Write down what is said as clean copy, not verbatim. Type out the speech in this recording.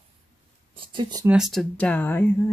Stitchnester die.